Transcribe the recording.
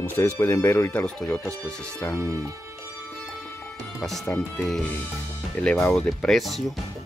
Como ustedes pueden ver, ahorita los Toyotas pues están bastante elevados de precio.